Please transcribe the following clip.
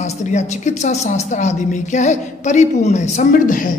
शास्त्र या चिकित्सा शास्त्र आदि में क्या है, परिपूर्ण है, समृद्ध है।